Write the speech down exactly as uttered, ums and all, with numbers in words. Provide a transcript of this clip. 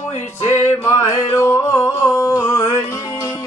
છે મારો.